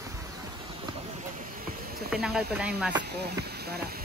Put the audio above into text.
So, tinanggal ko lang yung mask ko para.